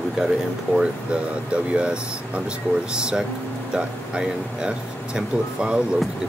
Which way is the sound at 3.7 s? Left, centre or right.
Centre.